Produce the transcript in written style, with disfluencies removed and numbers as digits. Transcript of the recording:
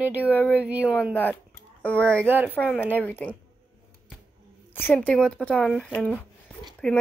Do a review on that, of where I got it from and everything. Same thing with Pathaan and pretty much.